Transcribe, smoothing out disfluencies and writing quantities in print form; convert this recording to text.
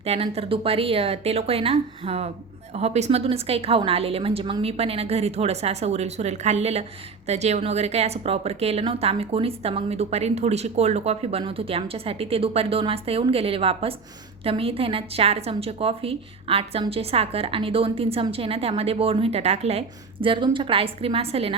त्यानंतर दुपारी ते लोक आहे ना ऑफिसमधूनच काही खाऊन आलेले, म्हणजे मग मी पण आहे ना घरी थोडंसं असं उरेल सुरेल खाल्लेलं. तर जेवण वगैरे काही असं प्रॉपर केलं नव्हतं आम्ही कोणीच. तर मग मी दुपारी थोडीशी कोल्ड कॉफी बनवत होती आमच्यासाठी. ते दुपारी 2 वाजता येऊन गेलेले वापस. तर मी इथे ना 4 चमचे कॉफी, 8 चमचे साखर आणि 2-3 चमचे ना त्यामध्ये बोर्नव्हिटा टाकला आहे. जर तुमच्याकडे आईस्क्रीम असेल ना.